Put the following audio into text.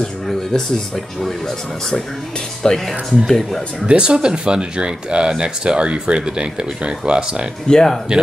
This is like really resinous, like big resin. This would have been fun to drink next to Are You Afraid of the Dank that we drank last night. Yeah.